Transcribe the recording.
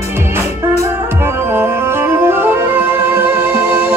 (no speech)